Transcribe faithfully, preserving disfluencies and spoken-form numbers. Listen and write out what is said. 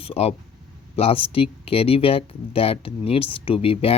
Of plastic carry bag that needs to be banned.